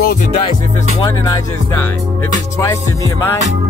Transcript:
Roll the dice. If it's one, then I just die. If it's twice, then me and mine.